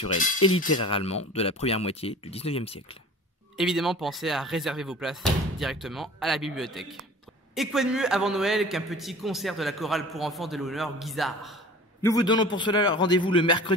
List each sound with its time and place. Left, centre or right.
0.8 s speech: centre
3.5 s a man's voice: centre